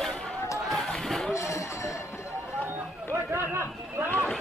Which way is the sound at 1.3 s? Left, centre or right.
Left.